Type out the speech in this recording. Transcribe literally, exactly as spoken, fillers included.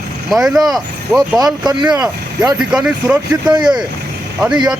महिला व बालकन्या या ठिकाणी सुरक्षित नाही आहे आणि या.